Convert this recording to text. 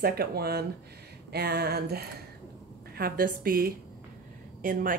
Second one and have this be in my